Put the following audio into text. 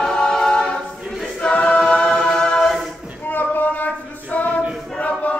To the stars. We're up all night to the sun. We're up all